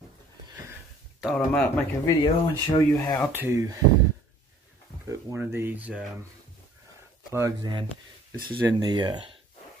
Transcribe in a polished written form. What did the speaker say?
Thought I might make a video and show you how to put one of these plugs in. This is in the